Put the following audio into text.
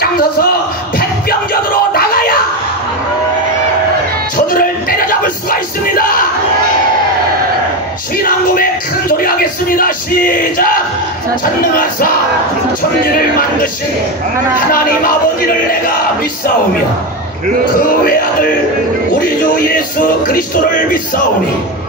앞장서서 백병전으로 나가야 저들을 때려잡을 수가 있습니다. 신앙고백 큰 소리 하겠습니다. 시작! 전능하사 천지를 만드신 하나님 아버지를 내가 믿사오며 그 외아들 우리 주 예수 그리스도를 믿사오니.